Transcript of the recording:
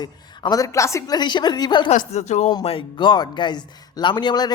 আমাদের classic player হিসেবে Rivaldo আসতে যাচ্ছে। ও মাই গড গাইজ, লামিন ইয়ামালের।